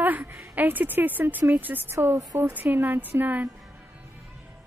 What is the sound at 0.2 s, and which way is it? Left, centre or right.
Speech, right.